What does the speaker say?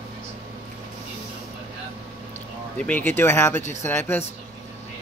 You mean you could do a habit to snipers?